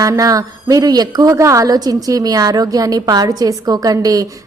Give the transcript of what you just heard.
నాన్న, మీరు ఎక్కువగా ఆలోచించి మీ ఆరోగ్యాన్ని పాడు చేసుకోకండి.